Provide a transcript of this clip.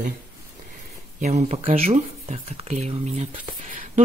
Я вам покажу. Так, отклею у меня тут. Ну,